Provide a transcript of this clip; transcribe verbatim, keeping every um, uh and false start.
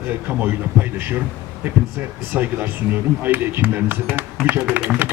E, kamuoyuyla paylaşıyorum. Hepinize saygılar sunuyorum. Aile hekimlerimize de mücadelelerinde.